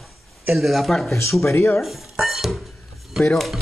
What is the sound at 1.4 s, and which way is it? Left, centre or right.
Speech, left.